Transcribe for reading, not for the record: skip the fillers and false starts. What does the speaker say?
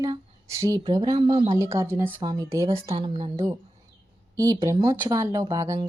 శ్రీ భ్రమరాంబ మల్లికార్జున స్వామి దేవస్థానం నందు ఈ బ్రహ్మోత్సవాల్లో భాగంగా.